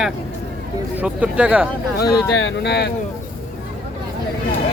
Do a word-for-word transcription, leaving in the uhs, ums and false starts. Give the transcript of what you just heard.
সত্তর টাকা।